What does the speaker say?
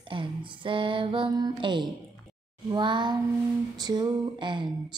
And 7, 8. 1, 2 and.